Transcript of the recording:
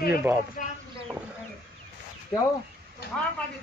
ये बाप। क्यों?